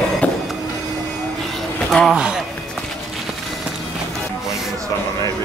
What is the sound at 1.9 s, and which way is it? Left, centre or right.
Speech, centre.